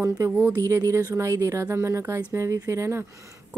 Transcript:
पे वो धीरे धीरे सुनाई दे रहा था। मैंने कहा इसमें भी फिर है ना।